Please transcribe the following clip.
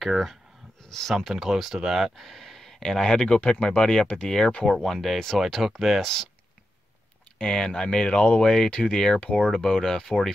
Or something close to that. And I had to go pick my buddy up at the airport one day, so I took this and I made it all the way to the airport, about a 40,